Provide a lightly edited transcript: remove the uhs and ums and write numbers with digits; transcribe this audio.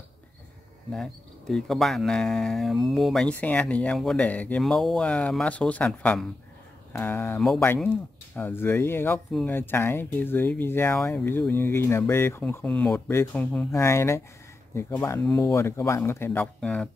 Đấy, thì các bạn mua bánh xe thì em có để cái mẫu mã số sản phẩm, mẫu bánh ở dưới góc trái phía dưới video ấy, ví dụ như ghi là B001, B002 đấy, thì các bạn mua thì các bạn có thể đọc.